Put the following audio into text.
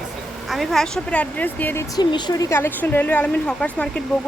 আমি ভাইয়ের শপের অ্যাড্রেস দিয়ে দিচ্ছি, মিশরি collection, railway Alamin hawkers market, Bogura.